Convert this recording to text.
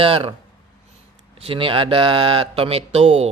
Sini ada tomato.